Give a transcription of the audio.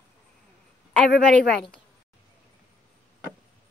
Everybody ready?